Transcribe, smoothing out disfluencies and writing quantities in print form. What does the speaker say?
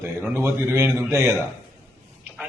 రెండు పోతే 28 ఉంటాయి కదా.